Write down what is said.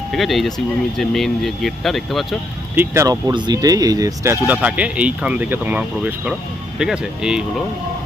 ঠিক আছে, এই যে শ্রীভূমির যে মেন যে গেটটা দেখতে পাচ্ছ, ঠিক তার অপোজিটেই এই যে স্ট্যাচুটা থাকে, এইখান থেকে তোমরা প্রবেশ করো। ঠিক আছে, এই হলো।